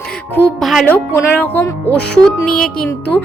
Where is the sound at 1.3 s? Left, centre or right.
Left.